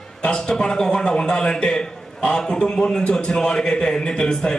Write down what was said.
కష్టపడకోకుండా ఉండాలంటే ఆ కుటుంబం నుంచి వచ్చిన వాడికైతే అన్ని తెలుస్తాయి.